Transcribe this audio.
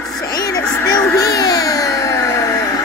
And it's still here.